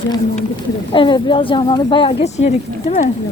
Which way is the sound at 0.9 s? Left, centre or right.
Left.